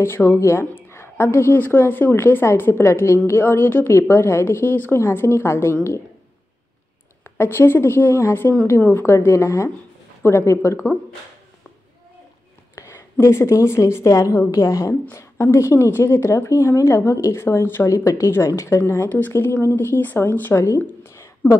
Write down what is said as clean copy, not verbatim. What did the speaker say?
हो गया। अब देखिए इसको ऐसे उल्टे साइड से पलट लेंगे और ये जो पेपर है देखिए इसको यहाँ से निकाल देंगे अच्छे से। देखिए यहाँ से रिमूव कर देना है पूरा पेपर को। देख सकते हैं स्लीव्स तैयार हो गया है। अब देखिए नीचे की तरफ ही हमें लगभग 1.25 इंच चौड़ी पट्टी ज्वाइंट करना है। तो उसके लिए मैंने देखिए 1.25 इंच चौड़ी।